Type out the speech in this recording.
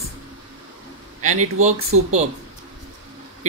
And it works superb.